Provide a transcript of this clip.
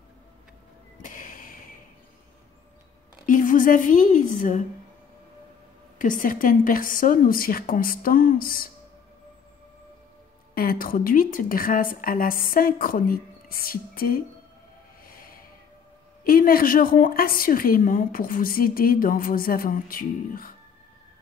Il vous avise que certaines personnes ou circonstances introduites grâce à la synchronicité émergeront assurément pour vous aider dans vos aventures.